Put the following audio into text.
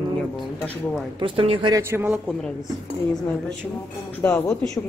Не было. Наташа бывает. Просто мне горячее молоко нравится. Я не знаю почему. Да, вот еще.